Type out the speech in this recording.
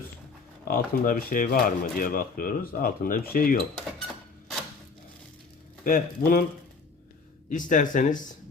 Altında bir şey var mı diye bakıyoruz. Altında bir şey yok. Ve bunun isterseniz